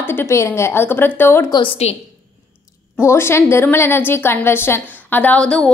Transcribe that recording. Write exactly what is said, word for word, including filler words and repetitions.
பார்த்துட்டு போயிருங்க. அதுக்கப்புறம் third question, ocean thermal energy conversion, அதாவது.